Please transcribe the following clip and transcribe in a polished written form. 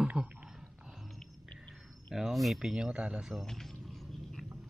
Ayun, ngipin niyo, talas oh.